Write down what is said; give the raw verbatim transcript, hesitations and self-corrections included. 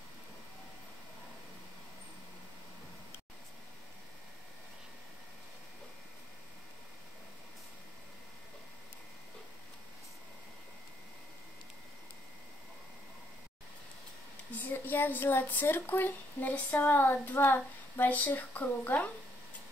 Я взяла циркуль, нарисовала два больших круга.